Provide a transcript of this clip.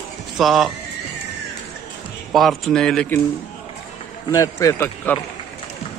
सा पार्थ ने, लेकिन नेट पे टक्कर।